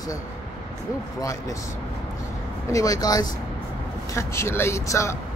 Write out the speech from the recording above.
Real brightness. Anyway, guys, catch you later.